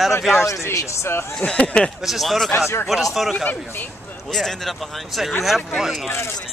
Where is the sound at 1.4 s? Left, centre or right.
Left.